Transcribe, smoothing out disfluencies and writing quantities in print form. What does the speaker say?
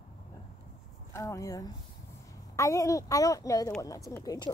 I don't either. I don't know the one that's in the green.